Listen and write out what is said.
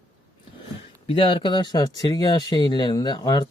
Bir de arkadaşlar, trigger şehirlerinde.